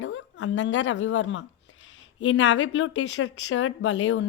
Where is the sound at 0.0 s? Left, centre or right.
Left.